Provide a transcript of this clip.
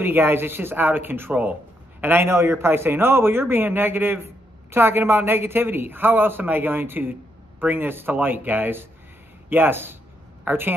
Guys, it's just out of control. And I know you're probably saying, oh, well, you're being negative, talking about negativity. How else am I going to bring this to light, guys? Yes, our channel.